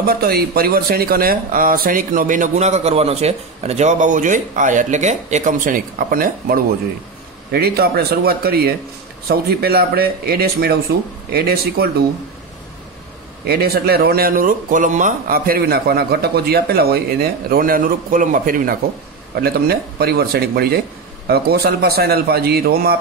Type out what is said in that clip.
બરાબર? તો એ પરિવર્ત શ્રેણિક અને શ્રેણિકનો બેનો ગુણાકાર કરવાનો છે અને જવાબ આવવો જોઈએ આ, એટલે કે એકમ શ્રેણિક આપણને મળવો જોઈએ. રેડી? તો આપણે શરૂઆત કરીએ. સૌથી પહેલા આપણે એ dash મેળવશું. A dash equal to, A dash એટલે રોને અનુરૂપ કોલમમાં આ ફેરવી નાખવાના. ઘટકો જે આપેલા હોય એને રોને અનુરૂપ કોલમમાં ફેરવી નાખો એટલે તમને પરિવર્ત શ્રેણિક મળી જાય. હવે cos alpha sine alpha જે રોમાં.